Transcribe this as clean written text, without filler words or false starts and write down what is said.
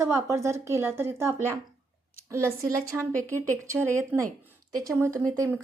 वापर जर केला तर इथं आपल्या लस्सीला छानपैकी टेक्स्चर येत नाही, त्याच्यामुळे तुम्ही ते.